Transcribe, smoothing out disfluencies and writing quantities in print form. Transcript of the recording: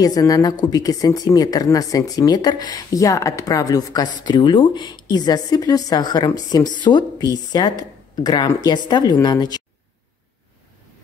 Нарезано на кубики сантиметр на сантиметр, я отправлю в кастрюлю и засыплю сахаром 750 грамм и оставлю на ночь.